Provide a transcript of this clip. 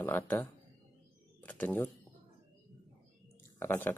Ada berdenyut. Akan saya